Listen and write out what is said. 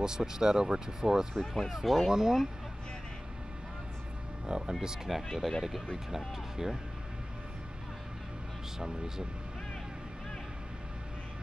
We'll switch that over to 403.411. Oh, I'm disconnected. I got to get reconnected here for some reason.